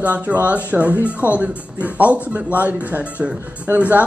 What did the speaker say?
Dr. Oz show, he called it the ultimate lie detector, and it was